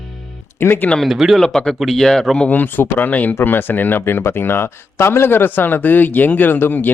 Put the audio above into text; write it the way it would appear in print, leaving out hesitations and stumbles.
இன்னைக்கு நம்ம இந்த வீடியோவில் பார்க்கக்கூடிய ரொம்பவும் சூப்பரான இன்ஃபர்மேஷன் என்ன அப்படின்னு பார்த்தீங்கன்னா, தமிழக அரசானது எங்கிருந்தும்